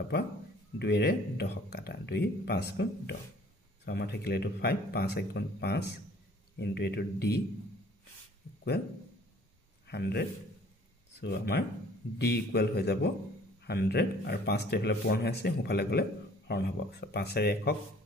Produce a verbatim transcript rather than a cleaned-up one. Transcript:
তাৰপৰা দুয়েৰে দহক কাটা, দুই পাঁচ গুণ দহ। চ' আমাৰ থাকিলে এইটো ফাইভ, পাঁচ এক গুণ পাঁচ ইণ্টু এইটো D equal hundred. চ' আমাৰ ডি ইকুৱেল হৈ যাব হাণ্ড্ৰেড, আৰু পাঁচটো এইফালে পূৰণ হৈ আছে, সোঁফালে গ'লে হৰণ হ'ব। চ' পাঁচেৰে এশক।